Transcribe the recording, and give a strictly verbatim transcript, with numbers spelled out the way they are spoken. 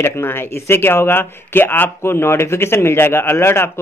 रखना है। इससे क्या होगा कि आपको नोटिफिकेशन मिल जाएगा, अलर्ट आपको।